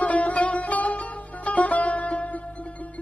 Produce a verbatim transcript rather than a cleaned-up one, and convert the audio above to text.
(no speech)